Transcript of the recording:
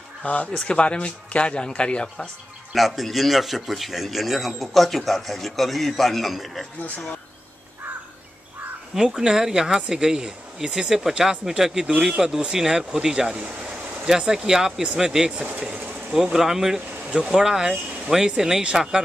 इसके बारे में क्या जानकारी है आपके पास? आप इंजीनियर से पूछिए, इंजीनियर हमको कह चुका था कि कभी भी पानी न मिले। मुख्य नहर यहाँ से गई है, इसी से 50 मीटर की दूरी पर दूसरी नहर खोदी जा रही है। जैसा कि आप इसमें देख सकते हैं, वो ग्रामीण झोखोड़ा है, वहीं से नई शाखा।